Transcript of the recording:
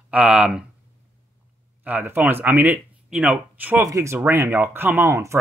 The phone is, I mean, it, you know, 12 gigs of RAM, y'all, come on. For